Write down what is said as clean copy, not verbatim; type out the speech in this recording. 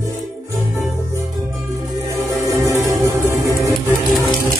(no speech)